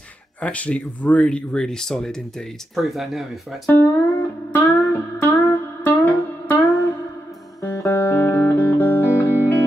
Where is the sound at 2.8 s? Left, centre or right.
Centre.